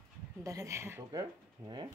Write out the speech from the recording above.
डर गया। तो क्या?